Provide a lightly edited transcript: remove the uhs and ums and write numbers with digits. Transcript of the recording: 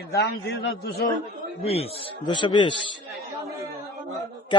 দাম দিল 220। 220।